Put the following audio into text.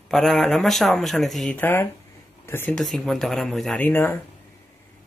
Para la masa vamos a necesitar 250 gramos de harina,